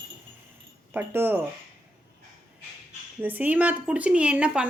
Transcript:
பட்டு, இந்த சீமாத்தை பிடிச்சி நீ என்ன பண்ண?